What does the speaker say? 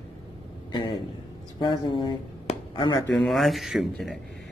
And surprisingly, I'm not doing a live stream today.